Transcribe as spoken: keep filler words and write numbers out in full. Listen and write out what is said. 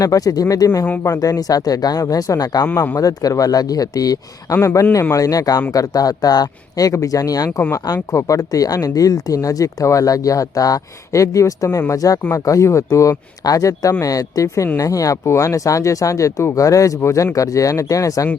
અને પછી ધીમે ધીમે હું પણ તેની સાથે ગાયો ભેંસોના કામમાં મદદ કરવા લાગી હતી. અમે બંને મળીને કામ કરતા હતા. એકબીજાની આંખોમાં આંખો પડતી અને દિલથી નજીક થવા લાગ્યા હતા. એક દિવસ તો મેં મજાકમાં કહ્યું હતું, આજે તને ટિફિન નહીં આપું અને સાંજે સાંજે તું ઘરે જ ભોજન કરજે. અને તેણે.